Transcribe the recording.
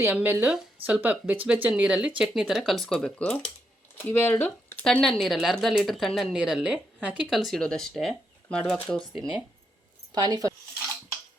ml ಸ್ವಲ್ಪ ಬೆಚ್ಚ ಬೆಚ್ಚ ನೀರಲ್ಲಿ ಚಟ್ನಿ ಥರ ಕಲಿಸ್ಕೋಬೇಕು. ಇವೆರಡು ತಣ್ಣನೆ ನೀರಲ್ಲಿ, ಅರ್ಧ ಲೀಟ್ರ್ ತಣ್ಣನೆ ನೀರಲ್ಲಿ ಹಾಕಿ ಕಲಸಿಡೋದಷ್ಟೇ. ಮಾಡುವಾಗ ತೋರಿಸ್ತೀನಿ. ಪಾನಿ.